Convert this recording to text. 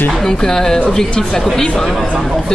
Donc objectif accompli. Enfin,